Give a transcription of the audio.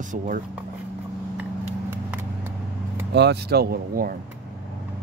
This will work. Oh, it's still a little warm.